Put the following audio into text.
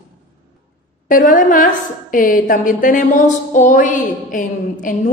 Pero además, también tenemos hoy en